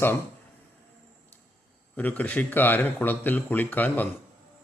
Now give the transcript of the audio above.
ഒരു കൃഷിക്കാരൻ കുളത്തിൽ കുളിക്കാൻ വന്നു.